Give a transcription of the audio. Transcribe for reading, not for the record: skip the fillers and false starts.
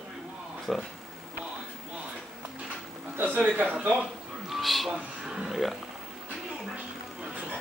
בסדר. תעשה לי ככה, טוב? רגע.